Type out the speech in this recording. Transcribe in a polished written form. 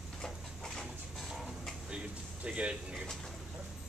You can take it and you can.